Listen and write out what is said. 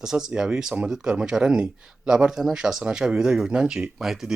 तसंच यावेळी संबंधित कर्मचाऱ्यांनी लाभार्थ्यांना शासनाच्या विविध योजनांची माहिती दिली.